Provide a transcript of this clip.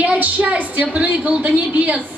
И от счастья прыгал до небес.